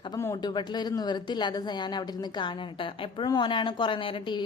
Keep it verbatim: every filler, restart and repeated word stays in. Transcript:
അപ്പം മോട്ടു പട്ലു ഒരു നിവൃത്തിയില്ലാതെ ഞാൻ അവിടെ ഇരുന്ന് കാണാൻ കേട്ടോ. എപ്പോഴും മോനാണ് കുറേ നേരം ടി വി.